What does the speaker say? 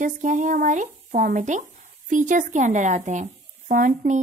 क्या है हमारे फॉर्मेटिंग फीचर्स के अंडर आते हैं। Font name.